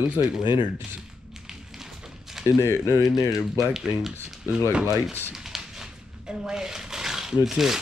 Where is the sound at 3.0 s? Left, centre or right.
Centre.